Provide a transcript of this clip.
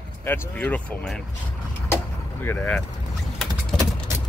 That's beautiful, man. Look at that.